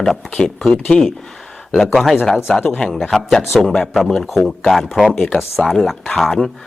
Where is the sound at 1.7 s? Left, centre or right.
Centre.